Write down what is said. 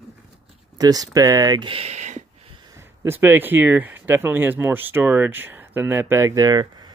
This bag here definitely has more storage than that bag there.